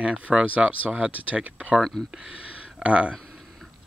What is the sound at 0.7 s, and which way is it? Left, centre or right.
Speech, right.